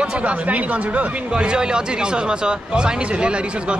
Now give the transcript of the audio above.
Concept हाम्रो main concept हो। यो चाहिँ अहिले अझै रिसर्चमा छ, साइन्टिस्टहरूले यसलाई रिसर्च।